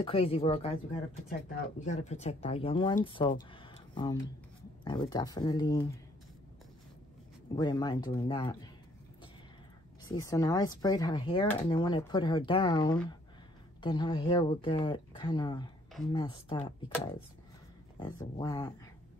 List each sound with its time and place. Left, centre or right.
0.0 s speech: centre
1.9 s speech: left
7.5 s speech: centre
10.0 s speech: centre